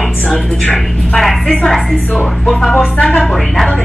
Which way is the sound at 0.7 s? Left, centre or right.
Centre.